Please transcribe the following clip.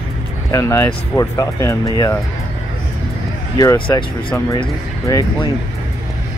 Got a nice Ford Falcon in the Euro section for some reason. Very clean.